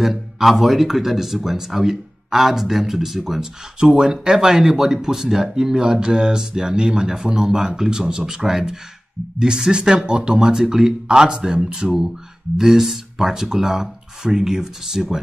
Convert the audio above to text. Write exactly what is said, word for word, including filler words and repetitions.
Then I've already created the sequence. I will add them to the sequence. So whenever anybody puts in their email address, their name and their phone number and clicks on subscribe, the system automatically adds them to this particular free gift sequence.